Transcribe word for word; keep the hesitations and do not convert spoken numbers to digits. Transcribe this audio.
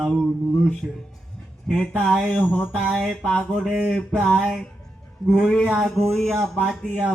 দারুণ রোষে। হেতায় হোতায় পাগলের প্রায় ঘুরিয়া ঘুরিয়া বাটিয়া।